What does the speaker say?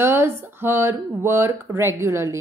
Does her work regularly.